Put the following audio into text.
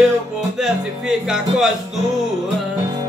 Eu pudesse ficar com as duas.